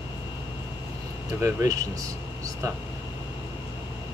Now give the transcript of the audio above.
The vibrations stop.